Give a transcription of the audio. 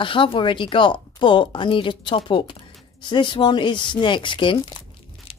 I have already got, but I need a top up. So this one is Snakeskin.